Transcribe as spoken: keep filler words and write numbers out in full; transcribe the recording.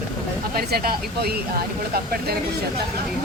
അപ്പൊ ചേട്ടാ, ഇപ്പൊ ഈ അനുമോള് കപ്പെടുത്തതിനെ കുറിച്ച് എന്താ ഫീൽ ചെയ്യുന്നത്?